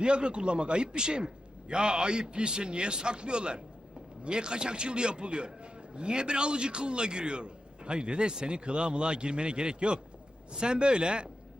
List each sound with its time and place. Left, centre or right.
0.0 s a man's voice: right